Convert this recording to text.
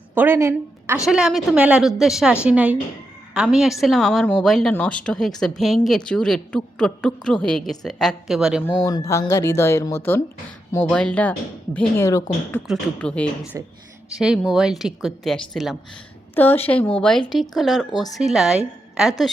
পড়ে নেন। আসলে আমি তো মেলার উদ্দেশ্যে আসি নাই, আমি আসছিলাম আমার মোবাইলটা নষ্ট হয়ে গেছে, ভেঙে চুরে টুকরো টুকরো হয়ে গেছে, একেবারে মন ভাঙ্গা হৃদয়ের মতন মোবাইলটা ভেঙে ওরকম টুকরো টুকরো হয়ে গেছে। সেই মোবাইল ঠিক করতে আসছিলাম। তো সেই মোবাইল ঠিক করার ওসিলায় এত।